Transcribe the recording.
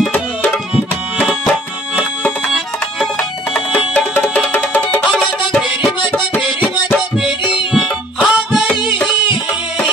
मैं तो तेरी, मैं तो तेरी, मैं तो तेरी हो गई।